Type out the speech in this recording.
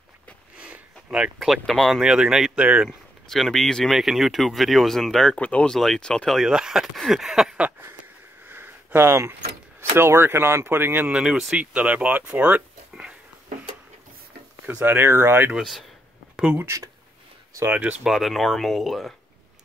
And I clicked them on the other night there, and it's going to be easy making YouTube videos in the dark with those lights, I'll tell you that. Still working on putting in the new seat that I bought for it, because that air ride was pooched. So I just bought a normal